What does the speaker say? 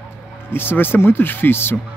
Isso vai ser muito difícil.